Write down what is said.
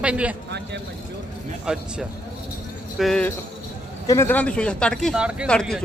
پیندی ہے؟ ہاں جی بھائی، پیور۔ اچھا، تے کنے دناں دی سوئی ہے؟ تڑکی؟ تڑکے۔ تڑکی۔